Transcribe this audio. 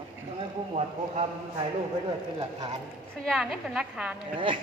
ต้องให้ผู้หมวดโพคำถ่ายรูปไว้ด้วยเป็นหลักฐาน สุยานี่เป็นหลักฐานเนี่ย